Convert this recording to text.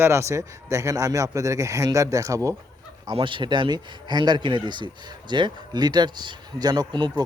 আছে, দেখেন আমি আপনাদেরকে হ্যাঙ্গার দেখাবো। আমার সেটা আমি হ্যাঙ্গার কিনে দিয়েছি যে লিটার যেন কোনো।